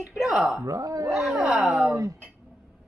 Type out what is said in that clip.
Gick bra! Right. Wow!